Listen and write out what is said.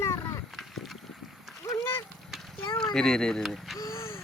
இரு இரு இரு இரு.